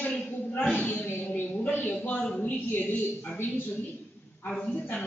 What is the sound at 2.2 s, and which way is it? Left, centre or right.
Speech, centre.